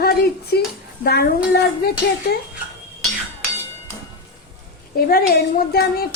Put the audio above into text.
দিচ্ছি, দারুণ লাগবে খেতে। এবার এর মধ্যে আমি